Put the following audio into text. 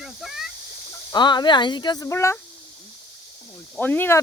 아, 왜 안 시켰어? 몰라? 언니가.